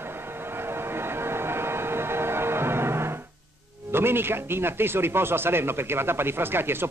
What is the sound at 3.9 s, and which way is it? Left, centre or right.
A man's voice, right.